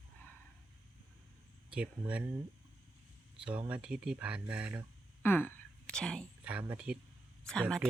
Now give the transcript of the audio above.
เจ็บเหมือน2 อาทิตย์ที่ผ่านมาเนาะ อืม ใช่ 3 อาทิตย์ 3 อาทิตย์